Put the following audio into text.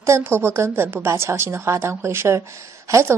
但婆婆根本不把乔欣的话当回事儿，还总。